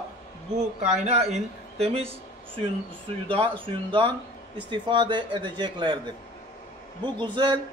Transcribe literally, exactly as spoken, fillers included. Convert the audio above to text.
Bu kaynağın temiz suyun, suyuda, suyundan istifade edeceklerdir. Bu güzel.